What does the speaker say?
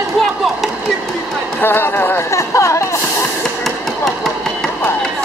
Guapo.